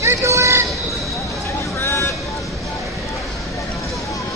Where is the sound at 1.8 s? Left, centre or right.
Left.